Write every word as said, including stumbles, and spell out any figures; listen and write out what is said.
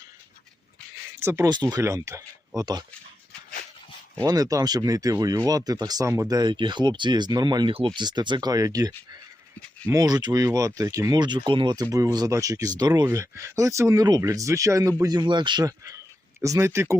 Це просто ухилянти. Отак. Вони там, щоб не йти воювати. Так само деякі хлопці є, нормальні хлопці з Т Ц К, які можуть воювати, які можуть виконувати бойову задачу, які здорові. Але цього не роблять. Звичайно, бо їм легше знайти когось.